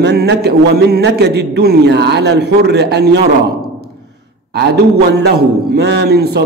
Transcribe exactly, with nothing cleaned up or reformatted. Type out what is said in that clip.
من نك ومن نكد الدنيا على الحر أن يرى عدوا له ما من.